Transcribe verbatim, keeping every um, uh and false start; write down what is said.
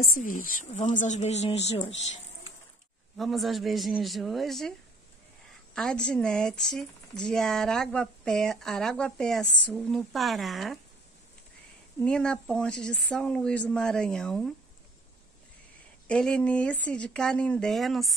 Esse vídeo. Vamos aos beijinhos de hoje. Vamos aos beijinhos de hoje. Adnete, de Araguapé, Araguapé-Açu, no Pará. Nina Ponte, de São Luís do Maranhão. Helenice, de Canindé, no